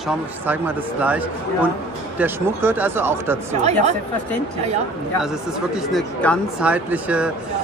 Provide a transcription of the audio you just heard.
Schau, ich zeige mal das gleich. Und der Schmuck gehört also auch dazu. Ja, selbstverständlich. Ja. Also es ist wirklich eine ganzheitliche